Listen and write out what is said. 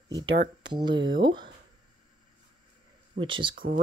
The dark blue, which is great.